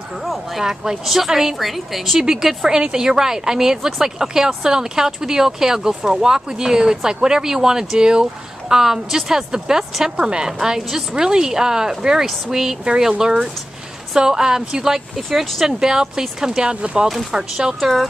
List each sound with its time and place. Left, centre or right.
0.6 s speech: centre
17.7 s speech: centre